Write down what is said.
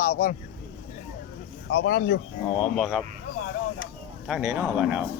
เอาก่อน เอามานำอยู่ อ๋อ บ่ครับ ทางไหนเนาะบ้านเฮา